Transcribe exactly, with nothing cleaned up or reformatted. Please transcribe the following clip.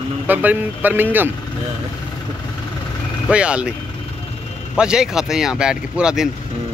Birmingham. कोई हाल नहीं, बस यही खाते हैं यहाँ बैठ के पूरा दिन।